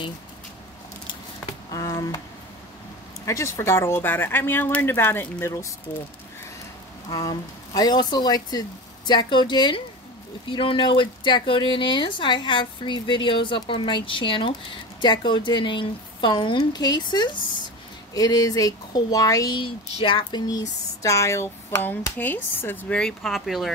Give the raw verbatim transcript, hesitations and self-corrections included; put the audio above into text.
Um, I just forgot all about it. I mean, I learned about it in middle school. Um, I also like to Decoden. If you don't know what Decoden is, I have three videos up on my channel, Decodening phone cases. It is a kawaii Japanese style phone case that's very popular.